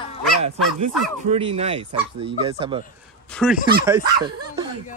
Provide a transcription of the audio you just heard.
Yeah, so this is pretty nice actually. You guys have a pretty nice.